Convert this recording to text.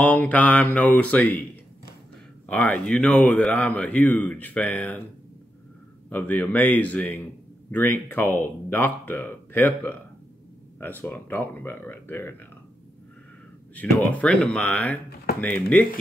Long time no see. All right, you know that I'm a huge fan of the amazing drink called Dr. Pepper. That's what I'm talking about right there now. But you know, a friend of mine named Nikki.